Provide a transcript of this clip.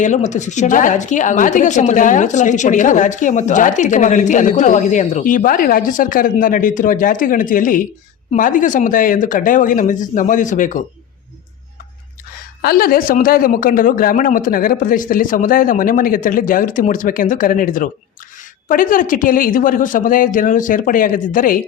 ಮತ್ತು ಶಿಕ್ಷಣ, ರಾಜಕೀಯ ಹಾಗೂ ಮಾದಿಗ ಸಮುದಾಯ ಶೈಕ್ಷಣಿಕ, ರಾಜಕೀಯ ಮತ್ತು ಜಾತಿ ಜನಗಣತಿ ಅನುಕೂಲವಾಗಿದೆ ಎಂದರು. ಈ ಬಾರಿ ರಾಜ್ಯ ಸರ್ಕಾರದಿಂದ ನಡೆಯುತ್ತಿರುವ ಜಾತಿ ಗಣತಿಯಲ್ಲಿ ಮಾದಿಗ ಸಮುದಾಯ ಎಂದು ಕಡ್ಡಾಯವಾಗಿ ನಮೂದಿಸಬೇಕು. ಅಲ್ಲದೆ ಸಮುದಾಯದ ಮುಖಂಡರು ಗ್ರಾಮೀಣ ಮತ್ತು ನಗರ ಪ್ರದೇಶದಲ್ಲಿ ಸಮುದಾಯದ ಮನೆ ಮನೆಗೆ ತೆರಳಿ ಜಾಗೃತಿ ಮೂಡಿಸಬೇಕೆಂದು ಕರೆ ನೀಡಿದರು. ಪಡಿತರ ಚೀಟಿಯಲ್ಲಿ ಇದುವರೆಗೂ ಸಮುದಾಯದ ಜನರು ಸೇರ್ಪಡೆಯಾಗದಿದ್ದರೆ.